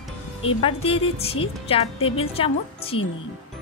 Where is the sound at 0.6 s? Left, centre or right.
Centre.